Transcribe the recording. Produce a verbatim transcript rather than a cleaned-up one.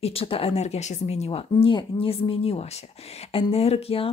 I czy ta energia się zmieniła? Nie, nie zmieniła się. Energia